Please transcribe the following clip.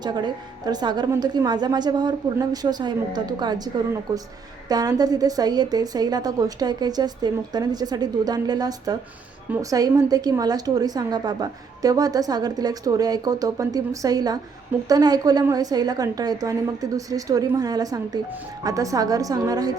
तुमच्याकडे. तर सागर म्हणतो की माझा माझ्या भावावर पूर्ण विश्वास आहे मुक्ता, तू काळजी करू नकोस. त्यानंतर तिथे सई येते. सईला आता गोष्ट ऐकायची असते. मुक्ताने तिच्यासाठी दूध आणलेलं असतं. सई म्हणते की मला स्टोरी सांगा बाबा. तेव्हा आता सागर तिला एक स्टोरी ऐकवतो, पण ती सईला मुक्ताने ऐकवल्यामुळे सईला कंटाळा येतो आणि मग ती दुसरी स्टोरी म्हणायला सांगते. आता सागर सांगणार आहे.